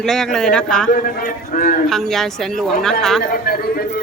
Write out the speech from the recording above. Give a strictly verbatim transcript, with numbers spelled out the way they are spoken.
แรกเลยนะคะ พังยายแสนหลวงนะคะ